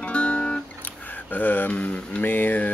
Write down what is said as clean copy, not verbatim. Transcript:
Mais.